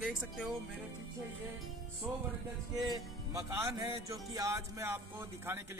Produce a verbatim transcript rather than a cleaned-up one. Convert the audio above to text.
देख सकते हो मेरे पीछे ये सौ वर्ग गज के मकान है जो कि आज मैं आपको दिखाने के लिए।